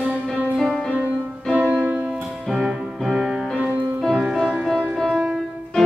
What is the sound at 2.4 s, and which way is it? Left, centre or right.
Music, centre.